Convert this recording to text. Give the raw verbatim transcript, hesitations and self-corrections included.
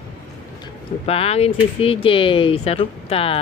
Magpahangin si C J sa rooftop.